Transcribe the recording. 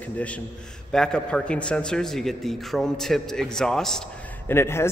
Condition. Backup parking sensors, you get the chrome tipped exhaust, and it has